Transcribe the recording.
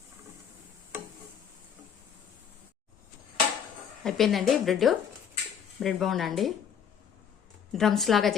అయిపోయిందండి bread బాగుండండి. Drums లాగా.